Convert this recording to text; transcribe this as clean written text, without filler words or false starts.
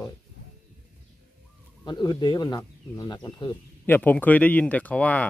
มันอืดเดมันหนักน้ำหนักมันเพิ่ม เนี่ยผมเคยได้ยินแต่เขาว่า